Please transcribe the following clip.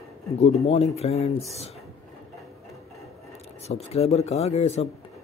Good morning friends, subscriber कहाँ गए सब?